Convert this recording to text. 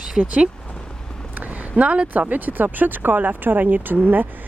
Świeci. No ale co, wiecie co, przedszkola wczoraj nieczynne.